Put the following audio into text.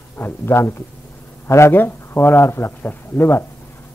అది దానికి. అలాగే solar plexus liver.